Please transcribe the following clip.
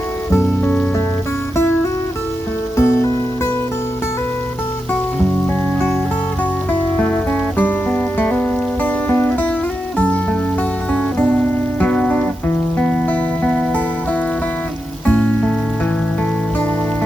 (no speech)